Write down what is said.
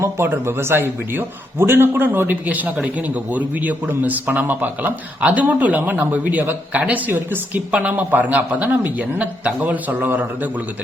போடுற விவசாய வீடியோ உடனுக்குடன் நோட்டிபிகேஷனா கிடைக்கும். நீங்க ஒரு வீடியோ கூட மிஸ் பண்ணாம பார்க்கலாம். அது மட்டும் இல்லாம நம்ம வீடியோவை கடைசி வரைக்கும் ஸ்கிப் பண்ணாம பாருங்க. அப்பதான் நம்ம என்ன தகவல் சொல்ல வரோன்றது உங்களுக்கு.